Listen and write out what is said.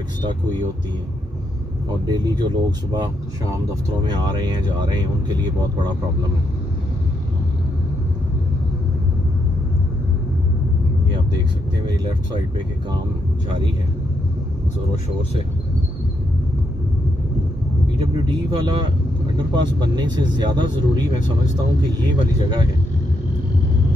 Stuck हुई होती है और डेली जो लोग सुबह शाम दफ्तरों में आ रहे हैं जा रहे हैं उनके लिए बहुत बड़ा प्रॉब्लम है। ये आप देख सकते हैं मेरी लेफ़्ट साइड पे कि काम जारी है ज़ोरों शोर से। PWD वाला अंडरपास बनने से ज़्यादा ज़रूरी मैं समझता हूँ कि ये वाली जगह है।